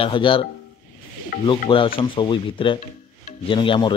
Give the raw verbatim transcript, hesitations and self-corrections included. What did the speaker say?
ହଜାର ଲୋକ ପୁରା ଅଛନ୍ ସବୁ ଭିତରେ, ଯେନ୍କି ଆମର।